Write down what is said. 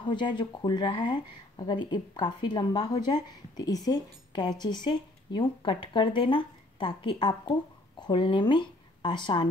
हो जाए जो खुल रहा है, अगर ये काफ़ी लंबा हो जाए तो इसे कैंची से यूं कट कर देना ताकि आपको खोलने में आसानी।